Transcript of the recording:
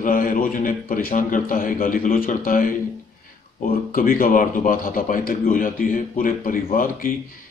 रहा है, रोज उन्हें परेशान करता है, गाली गलौज करता है और कभी कभार तो बात हाथापाई तक भी हो जाती है। पूरे परिवार की।